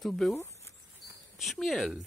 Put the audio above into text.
Tu było? Trzmiel.